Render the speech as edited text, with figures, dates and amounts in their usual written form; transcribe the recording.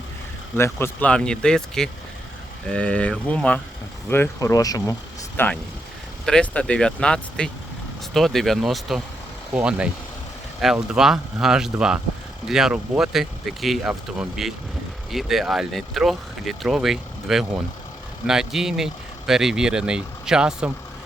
Легкосплавні диски, гума в хорошому стані. 319 190 коней. L2 H2. Для роботи такий автомобіль ідеальний. Трьохлітровий двигун. Надійний, перевірений часом.